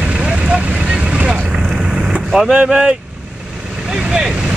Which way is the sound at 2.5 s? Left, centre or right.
Right.